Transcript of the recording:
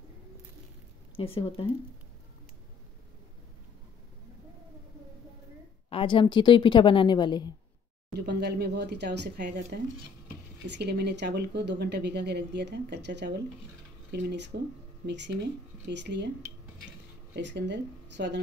ऐसे होता है। आज हम चितोई पीठा बनाने वाले हैं, जो बंगाल में बहुत ही चाव से खाया जाता है। इसके लिए मैंने चावल को 2 घंटा भिगा के रख दिया था, कच्चा चावल। फिर मैंने इसको मिक्सी में पीस लिया और इसके अंदर स्वाद।